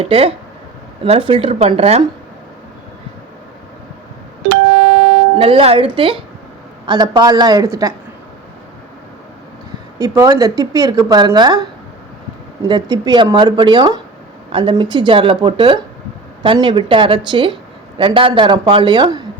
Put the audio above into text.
இந்த மாதிரி ஃபில்ட்ரு பண்ணுறேன். நல்லா அழுத்தி அந்த பால்லாம் எடுத்துட்டேன். இப்போது இந்த திப்பி இருக்குது பாருங்கள், இந்த திப்பியை மறுபடியும் அந்த மிக்சி ஜாரில் போட்டு தண்ணி விட்டு அரைச்சி ரெண்டாம் தரம் பால்லையும்.